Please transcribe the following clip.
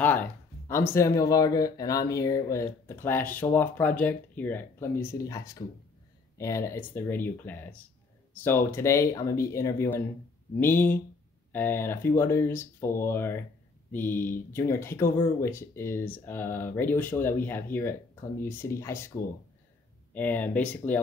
Hi, I'm Samuel Varga, and I'm here with the class Showoff Project here at Columbia City High School, and it's the radio class. So today I'm going to be interviewing me and a few others for the Junior Takeover, which is a radio show that we have here at Columbia City High School. And basically, I